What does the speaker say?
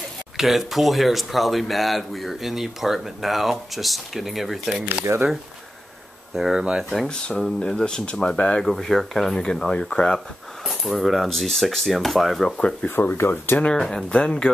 Okay, the pool here is probably mad. We are in the apartment now, just getting everything together. There are my things. So in addition to my bag over here, Kenon, you're getting all your crap. We're gonna go down Z6, the M5 real quick before we go to dinner, and then go